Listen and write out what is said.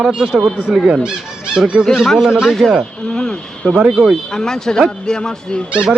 মারার চেষ্টা করতেছিলি কেন? তোর কেউ কিছু বলে না দেখে? তোর বাড়ি কই? আমি মানুষের হাত দিয়ে মারছি। তোর বাড়ি?